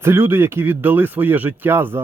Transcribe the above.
Це люди, які віддали своє життя за